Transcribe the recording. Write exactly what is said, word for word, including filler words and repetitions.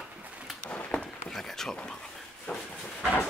I got trouble.